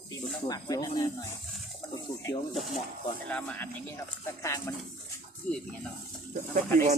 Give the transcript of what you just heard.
ตีมันต้องหมักไว้นานๆหน่อย ถั่วเขียวมันจะเหมาะก่อน เวลามาอัดอย่างนี้ครับถ้าข้างมันยืดอย่างเงี้ยเนาะ สักกี่วัน